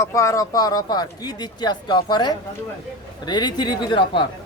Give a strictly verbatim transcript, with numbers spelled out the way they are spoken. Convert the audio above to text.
Offer, offer, offer. কি দিচ্ছি আজকে অফারে? রেডি থ্রি পিসের অফার।